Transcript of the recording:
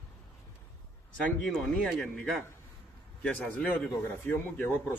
Σαν κοινωνία γενικά. Και σας λέω ότι το γραφείο μου και εγώ.